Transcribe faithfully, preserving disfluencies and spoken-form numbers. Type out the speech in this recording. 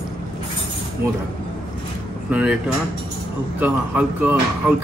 মজা। আপনার এটা হালকা হালকা হালকা।